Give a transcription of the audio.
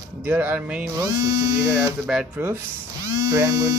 There are many works which is regarded as the bad proofs. Today I am going to